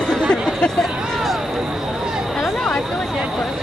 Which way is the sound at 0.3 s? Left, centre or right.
Left.